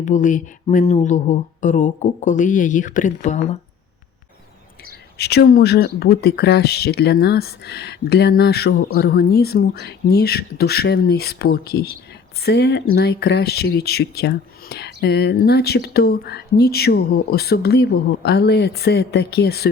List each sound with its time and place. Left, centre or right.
0.0 s speech: left
5.1 s speech: left